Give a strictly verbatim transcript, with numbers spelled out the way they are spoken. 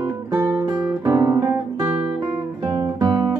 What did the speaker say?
(no speech)